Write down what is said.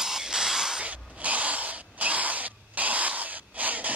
(no speech)